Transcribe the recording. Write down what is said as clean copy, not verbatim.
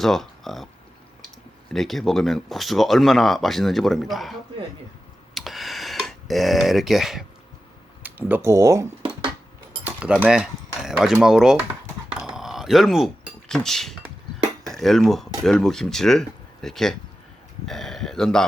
이렇게 먹으면 국수가 얼마나 맛있는지 모릅니다. 예, 이렇게 넣고 그 다음에 마지막으로 열무 김치, 열무 김치를 이렇게 넣은 다음.